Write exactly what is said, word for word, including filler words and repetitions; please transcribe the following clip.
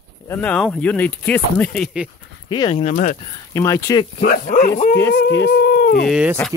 No, you need to kiss me. Here in my, in my cheek. Kiss, kiss, kiss, kiss, kiss, kiss.